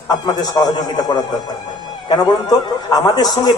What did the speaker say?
আপনাদের সহযোগিতা করার দরকার নেই। কেন বলুন তো? আমাদের সঙ্গে।